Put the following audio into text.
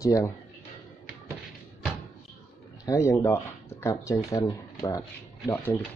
ជាងហើយយើងដកដង្កាប់ចេញសិនបាទដកចេញពី។